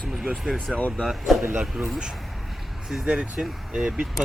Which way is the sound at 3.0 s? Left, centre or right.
Centre.